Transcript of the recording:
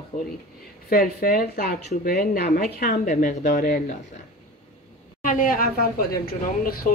خوری، فلفل، زردچوبه، نمک هم به مقدار لازم. مرحله اول بادمجونامون رو.